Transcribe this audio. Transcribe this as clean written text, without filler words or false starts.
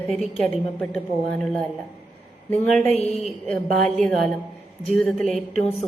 ലഹരിക്ക് അടിമപ്പെട്ടു പോകാനുള്ളതല്ല. നിങ്ങളുടെ ഈ ബാല്യകാലം ജീവിതത്തിലെ ഏറ്റവും